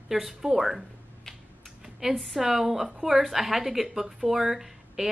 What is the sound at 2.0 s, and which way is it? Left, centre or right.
Speech, centre.